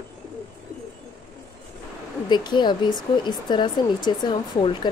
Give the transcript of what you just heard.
देखिए अभी इसको इस तरह से नीचे से हम फोल्ड कर।